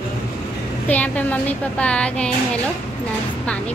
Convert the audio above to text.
तो यहाँ पे मम्मी पापा आ गए हैं लोग नाश्ता पानी।